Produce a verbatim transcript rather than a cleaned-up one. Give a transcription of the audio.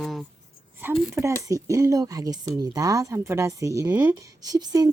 삼 플러스 일로 가겠습니다. 삼 플러스 일, 십 센티미터.